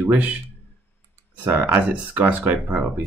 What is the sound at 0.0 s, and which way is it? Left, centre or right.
Speech, right.